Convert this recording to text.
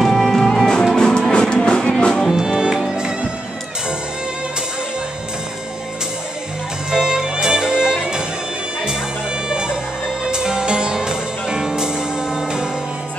(no speech)